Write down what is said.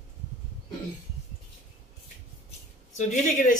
So dili gid.